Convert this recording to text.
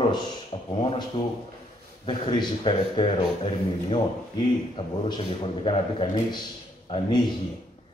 Όρος από μόνος του δεν χρήζει περαιτέρω ερμηνειών ή θα μπορούσε διαφορετικά να πει κανείς ανοίγει.